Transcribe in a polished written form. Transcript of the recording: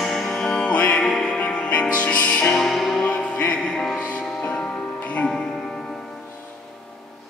It makes a show of his abuse.